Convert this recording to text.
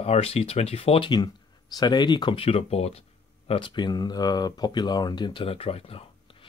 RC2014 Z80 computer board that's been popular on the internet right now.